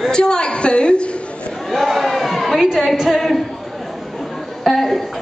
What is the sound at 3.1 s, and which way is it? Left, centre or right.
Speech, centre.